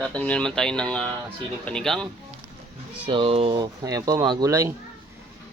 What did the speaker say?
Tatanim na naman tayo ng siling panigang. So, ayan po mga gulay.